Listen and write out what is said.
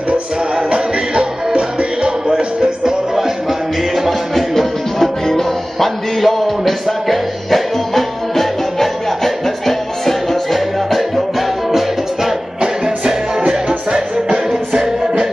Gozar. Mandilón, mandilón, pues te estorba el mandil, mandilón, mandilón. Mandilón es aquel que lo manda la novia, la esposa, la suegra, lo manda a acostar. Cuídense de casarse, cuídense de.